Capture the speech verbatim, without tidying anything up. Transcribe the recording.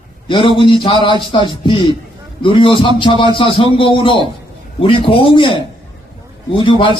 여러분이 잘 아시다시피 누리호 삼 차 발사 성공으로 우리 고흥의 우주 발사